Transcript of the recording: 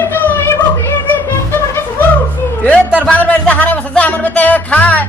এ তোর বাবার বাড়িতে হারা বসে যা, আমার বাড়িতে খায়।